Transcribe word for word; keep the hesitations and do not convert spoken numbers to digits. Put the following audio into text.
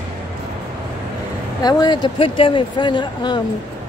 I wanted to put them in front of um.